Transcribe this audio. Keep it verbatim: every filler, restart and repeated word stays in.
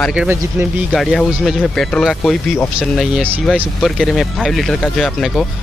Market में जितने भी गाड़ियाँ है उसमें जो है पेट्रोल का कोई भी ऑप्शन नहीं है, सिवाय सुपर कैरी में फाइव लीटर का जो है अपने को।